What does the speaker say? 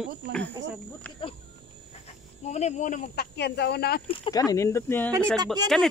But man ako sagbot kita. Mo na magtakyan sa una. Kani nindot niya sagbot. Kani takyan. Kani.